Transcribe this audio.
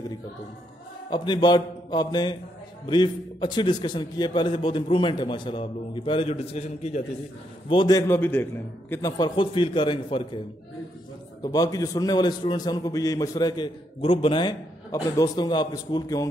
Agree करता हूँ। अपनी बात आपने ब्रीफ अच्छी डिस्कशन की है, पहले से बहुत इंप्रूवमेंट है माशाल्लाह आप लोगों की। पहले जो डिस्कशन की जाती थी वो देख लो, अभी देख लें कितना फ़र्क खुद फील कर रहे हैं कि फ़र्क है। तो बाकी जो सुनने वाले स्टूडेंट्स हैं उनको भी यही मशवरा है कि ग्रुप बनाएं अपने दोस्तों का, आपके स्कूल के होंगे।